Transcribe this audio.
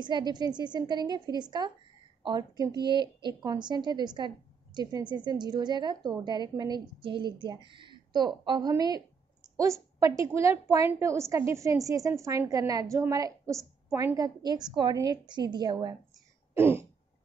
इसका डिफ्रेंसिएशन करेंगे, फिर इसका, और क्योंकि ये एक कांस्टेंट है तो इसका डिफ्रेंसिएशन जीरो हो जाएगा, तो डायरेक्ट मैंने यही लिख दिया। तो अब हमें उस पर्टिकुलर पॉइंट पे उसका डिफ्रेंसिएशन फाइंड करना है जो हमारा उस पॉइंट का एक्स कोऑर्डिनेट 3 दिया हुआ है।